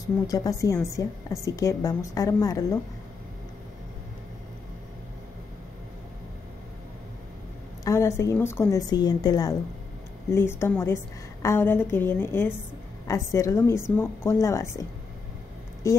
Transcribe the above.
Mucha paciencia, así que vamos a armarlo. Ahora seguimos con el siguiente lado. Listo, amores. Ahora lo que viene es hacer lo mismo con la base. Y